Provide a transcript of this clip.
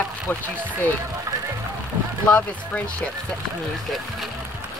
What you see. Love is friendship set to music.